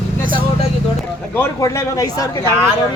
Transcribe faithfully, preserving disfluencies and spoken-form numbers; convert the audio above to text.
ಗೌರಿ ಕೊಡ್ಲೇಬೇಕು ಐದು ಸಾವಿರಕ್ಕೆ.